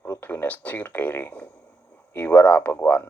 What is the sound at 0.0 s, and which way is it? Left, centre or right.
Speech, left.